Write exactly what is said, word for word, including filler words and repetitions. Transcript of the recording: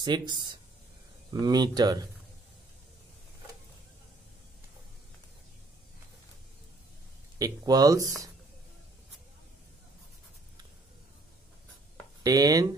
Six meter equals ten.